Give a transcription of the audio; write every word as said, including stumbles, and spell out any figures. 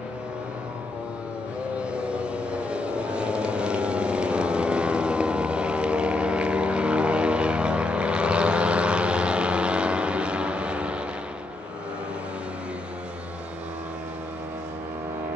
(no speech)